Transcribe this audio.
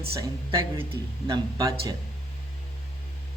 Sa integrity ng budget.